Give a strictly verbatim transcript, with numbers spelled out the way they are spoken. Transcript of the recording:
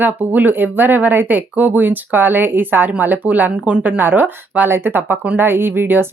పువ్వులు ఎవరెవరైతే ఎక్కువ పూయించుకోవాలి ఈసారి మల్లెపూలు అనుకుంటున్నారో వాళ్ళైతే తప్పకుండా ఈ వీడియోస్.